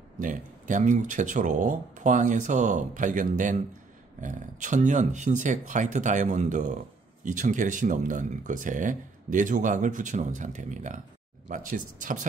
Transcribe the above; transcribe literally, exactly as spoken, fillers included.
네, 대한민국 최초로 포항에서 발견된 천년 흰색 화이트 다이아몬드 이천 캐럿이 넘는 것에 네 조각을 붙여놓은 상태입니다. 마치 찹쌀.